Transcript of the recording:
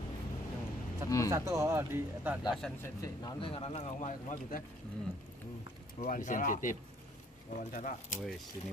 Satu persatu, oh, di eta di ACC. Naon teh ngaranna, kumaha kumaha gitu teh. Wawancara. Sensitif. Wawancara. Wes, ini.